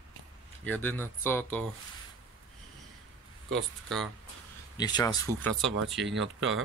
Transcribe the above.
Jedyne co to kostka nie chciała współpracować, jej nie odpiąłem.